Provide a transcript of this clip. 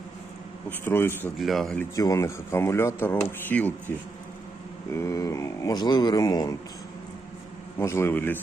Устройство для літіонних акумуляторів Hilti. Можливий ремонт. Можливий.